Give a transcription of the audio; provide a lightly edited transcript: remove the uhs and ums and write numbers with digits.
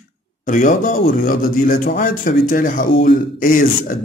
رياضة، والرياضة دي لا تعاد، فبالتالي هقول is.